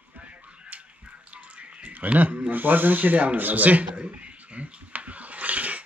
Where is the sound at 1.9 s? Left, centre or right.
Right.